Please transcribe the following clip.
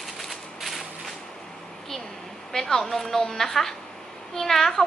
กลิ่นเป็นออกนมๆนะคะ นี่นะขอบ